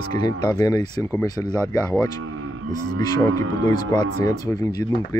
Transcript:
Que a gente tá vendo aí sendo comercializado garrote. Esses bichão aqui por 2.400 foi vendido num preço.